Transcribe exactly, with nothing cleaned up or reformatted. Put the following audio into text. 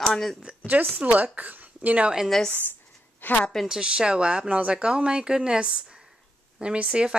On just look, you know, and this happened to show up, and I was like, oh my goodness, let me see if I